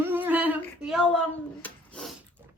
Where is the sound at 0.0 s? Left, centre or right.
Centre.